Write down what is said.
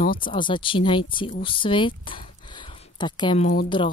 Noc a začínající úsvit, také moudrost.